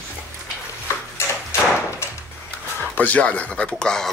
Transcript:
Rapaziada, vai pro carro.